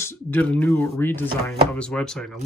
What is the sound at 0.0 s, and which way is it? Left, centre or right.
Speech, centre.